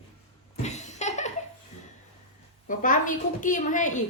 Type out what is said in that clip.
ป๊าป๊ามีคุกกี้มาให้อีก